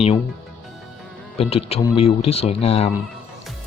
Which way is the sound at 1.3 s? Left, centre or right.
Left.